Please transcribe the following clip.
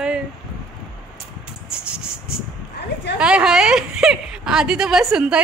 हाय हाय, आधी तो बस सुनता।